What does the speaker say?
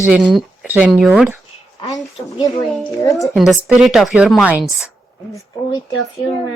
renewed and to be renewed in the spirit of your minds. In the spirit of your